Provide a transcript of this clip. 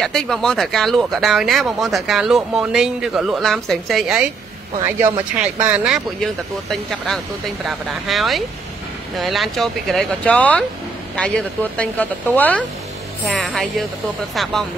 តិចបងបងត្រូវការលក់ក៏ដោយណាបងបងត្រូវការលក់ morning ឬក៏លក់ឡានផ្សេងផ្សេងអីបងអាចយកមកឆែកបានណាពួកយើងទទួលទិញចាប់ផ្ដើមទទួលទិញបដាបដាហើយនៅឡានចូលពីកូរ៉េក៏ចូលចាយើងទទួលទិញក៏ទទួលចាហើយយើងទទួលប្រឹក្សាបង។